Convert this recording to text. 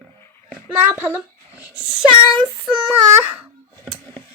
Ne yapalım? Şansıma.